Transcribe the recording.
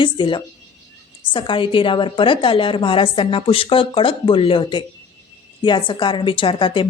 दिलं. सकाळी तीरावर परत आल्यावर महाराज त्यांना पुष्कळ कडक बोलले होते. याचं कारण विचारता ते.